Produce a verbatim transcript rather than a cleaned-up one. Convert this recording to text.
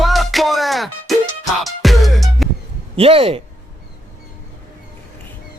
போறேன். ஏ.